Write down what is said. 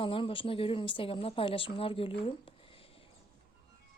Başında görüyorum, Instagram'da paylaşımlar görüyorum.